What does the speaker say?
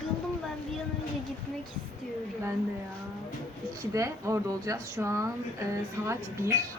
Sıkıldım ben, bir an önce gitmek istiyorum. Ben de ya. 2'de orada olacağız. Şu an saat 1.